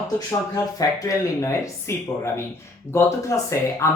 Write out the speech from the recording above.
ধনাত্মক সংখ্যার ফ্যাক্টোরিয়াল নির্ণয়ের সি প্রোগ্রামিং। গত ক্লাসে।